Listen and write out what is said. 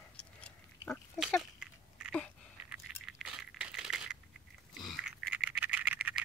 됐어.